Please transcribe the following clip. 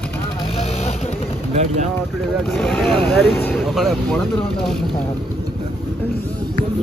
Now today we are doing marriage.